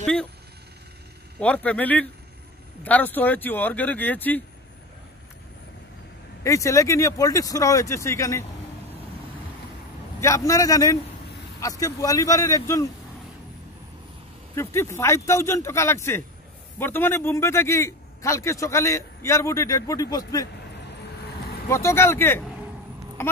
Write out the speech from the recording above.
আমি ওর ফ্যামিলির দ্বারস্থ হয়েছি, ওর ঘরে গিয়েছি। এই ছেলেকে নিয়ে পলিটিক্স করা হয়েছে সেইখানে। যে আপনারা জানেন আজকে বোয়ালিবারের একজন 55,000 টাকা লাগছে। বর্তমানে বোম্বে থেকে কালকে সকালে এয়ারপোর্টে ডেড বডি পৌঁছবে। গতকালকে।